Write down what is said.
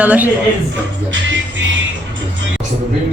Alır.